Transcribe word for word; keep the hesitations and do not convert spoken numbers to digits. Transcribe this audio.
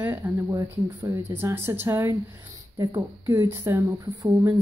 and the working fluid is acetone. They've got good thermal performance.